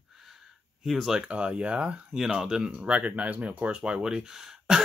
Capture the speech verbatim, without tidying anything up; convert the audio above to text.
He was like, uh, yeah, you know, didn't recognize me, of course, why would he?